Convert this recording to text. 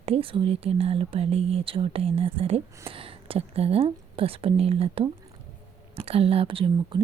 సూర్యకిరణాలు పడి ఏ చోటైనా సరే చక్కగా పసుపు నీళ్ళతో కల్లాపు చిమ్ముకుని.